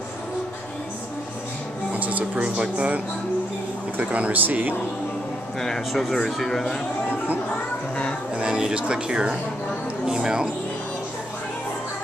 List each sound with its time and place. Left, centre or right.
1.9 s speech: right
4.0 s speech: right
5.6 s speech: centre
8.4 s speech: centre